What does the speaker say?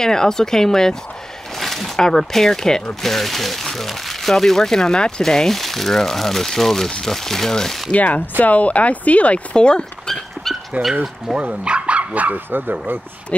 And it also came with a repair kit. Repair kit, so. So I'll be working on that today. Figure out how to sew this stuff together. Yeah, so I see like four. Yeah, there's more than what they said there was.